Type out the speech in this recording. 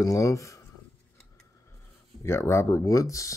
Love. We got Robert Woods.